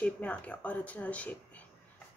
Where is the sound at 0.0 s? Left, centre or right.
Centre.